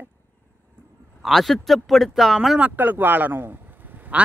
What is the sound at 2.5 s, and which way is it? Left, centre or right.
Speech, right.